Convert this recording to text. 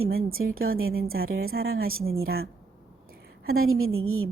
하나님은 즐겨내는 자를 사랑하시느니라. 하나님의 능히.